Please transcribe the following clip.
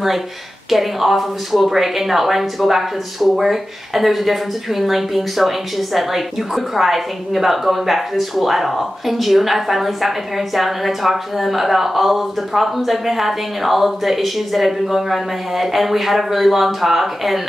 Like getting off of a school break and not wanting to go back to the schoolwork, and there's a difference between like being so anxious that like you could cry thinking about going back to the school at all. In June, I finally sat my parents down and I talked to them about all of the problems I've been having and all of the issues that have been going around in my head, and we had a really long talk, and